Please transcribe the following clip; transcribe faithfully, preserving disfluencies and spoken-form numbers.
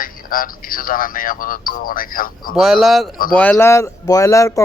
আর কিছু জানার নেই আপাতত, অনেক help. Boiler boiler boiler.